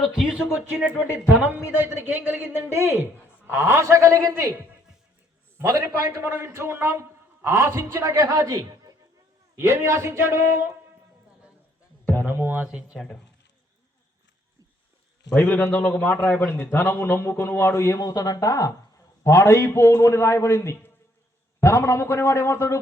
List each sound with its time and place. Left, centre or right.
0.0 s speech: centre
0.9 s music: right
1.9 s a man's voice: right
5.8 s a man's voice: right
9.6 s a man's voice: right
12.0 s a sound: right
12.6 s speech: centre
15.4 s a man's voice: left